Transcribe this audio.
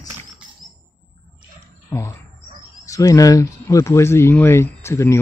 哦，所以呢，会不会是因为这个牛？